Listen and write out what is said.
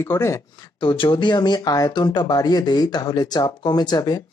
করে। তো যদি আমি আয়তনটা বাড়িয়ে দেই তাহলে চাপ কমে যাবে।